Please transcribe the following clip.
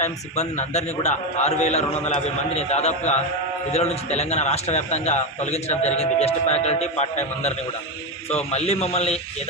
Time సిబ్బందిని అందరినీ కూడా 6,250 మందిని దాదాపుగా విధుల నుంచి తెలంగాణ రాష్ట్ర వ్యాప్తంగా తొలగించడం జరిగింది. Guest faculty, part time అందరినీ కూడా. సో మళ్ళీ మమ్మల్ని.